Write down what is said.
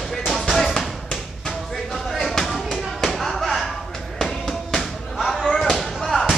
Straight to straight. Straight to straight. Apat. Upper, baba.